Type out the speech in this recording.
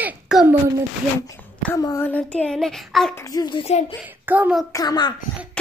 Como no tiene, como no tiene, come on.